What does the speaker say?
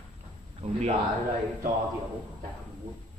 Uống bia. Ở đây cho rượu chả không uống.